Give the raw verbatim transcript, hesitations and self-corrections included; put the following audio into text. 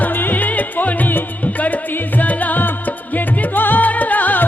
कोणी करती सलाम, घेती द्वार.